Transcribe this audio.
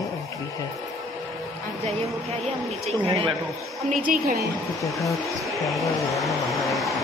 Entry है। आप जाइए, हो क्या आइए, हम नीचे ही खड़े हैं। हम नीचे ही खड़े हैं। कैसा।